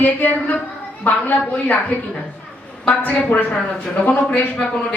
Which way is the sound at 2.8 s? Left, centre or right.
Left.